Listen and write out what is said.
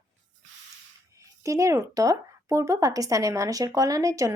তিনের উত্তর, পূর্ব পাকিস্তানের মানুষের কল্যাণের জন্য।